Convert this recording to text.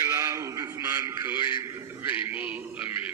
ובזמן קריב ואמרו אמן.